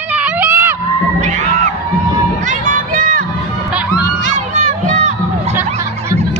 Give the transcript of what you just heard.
Love you! I love you! I love you!